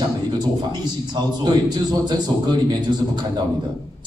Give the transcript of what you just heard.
样的一个做法，例行操作。对，就是说整首歌里面就是不看到你的。